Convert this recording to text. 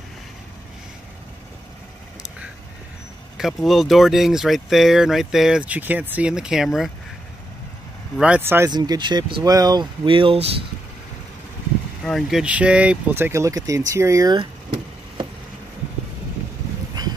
A couple little door dings right there and right there that you can't see in the camera. Right side's in good shape as well. Wheels are in good shape. We'll take a look at the interior.